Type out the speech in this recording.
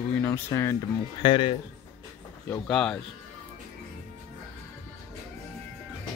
You know what I'm saying? The mujeres. Yo, guys.